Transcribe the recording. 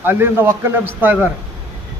ಅಲ್ಲಿಂದ ಒಕ್ಕಲೆಬ್ಬಿಸ್ತಾ ಇದ್ದಾರೆ.